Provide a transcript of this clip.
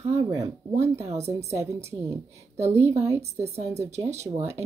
Harim, 1,017. The Levites, the sons of Jeshua and